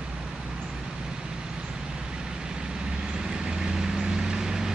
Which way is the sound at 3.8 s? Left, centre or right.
Centre.